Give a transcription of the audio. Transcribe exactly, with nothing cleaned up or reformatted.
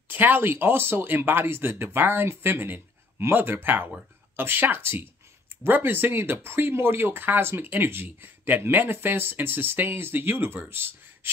Kali also embodies the divine feminine, mother power of Shakti, representing the primordial cosmic energy that manifests and sustains the universe.